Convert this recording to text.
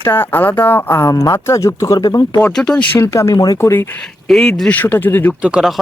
একটা আলাদা মাত্রা যুক্ত করবে এবং পর্যটন শিল্পে আমি মনে করি এই দৃশ্যটা যদি যুক্ত করা হয়।